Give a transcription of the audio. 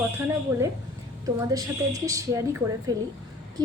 কথা না বলে তোমাদের সাথে আজকে শেয়ারই করে ফেলি।